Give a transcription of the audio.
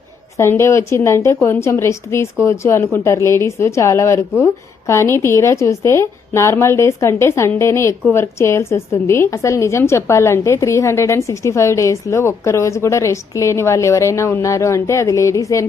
Sunday వచ్చిందంటే కొంచెం rest తీసుకోవచ్చు అనుకుంటారు లేడీస్ చాలా వరకు. కానీ తీరా చూస్తే నార్మల్ డేస్ కంటే సండేనే ఎక్కువ వర్క్ చేయాల్సి వస్తుంది. అసలు నిజం చెప్పాలంటే 365 డేస్ లో ఒక్క రోజు కూడా రెస్ట్ లేని వాళ్ళు ఎవరైనా ఉన్నారు అంటే అది లేడీసే అని.